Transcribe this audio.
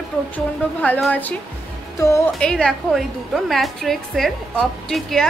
প্রচণ্ড ভালো আছি। তো এই দেখো, এই দুটো ম্যাট্রিক্সের অপটিকেয়ার।